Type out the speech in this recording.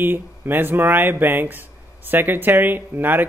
Mesmeriah Banks, Secretary, Nada.